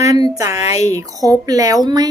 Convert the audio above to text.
มั่นใจคบแล้วไม่